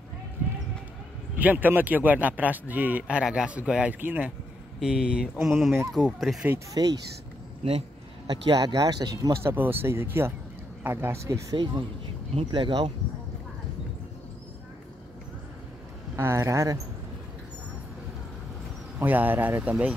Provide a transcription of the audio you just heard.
Já estamos aqui agora na Praça de Aragarças, Goiás, aqui, né? E o monumento que o prefeito fez, né? Aqui a garça, gente, vou mostrar pra vocês aqui, ó. A garça que ele fez, né, gente? Muito legal. A arara. Olha a arara também.